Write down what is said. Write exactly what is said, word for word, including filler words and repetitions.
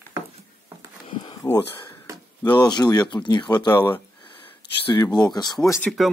Вот, доложил я, тут не хватало четыре блока с хвостиком.